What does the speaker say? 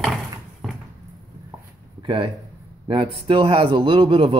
Okay, now it still has a little bit of